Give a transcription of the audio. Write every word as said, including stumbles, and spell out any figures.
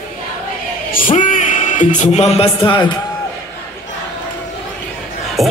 Bituma mba stuck.